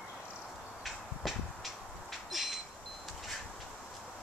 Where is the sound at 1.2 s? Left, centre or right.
Centre.